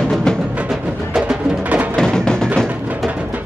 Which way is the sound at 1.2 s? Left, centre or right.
Centre.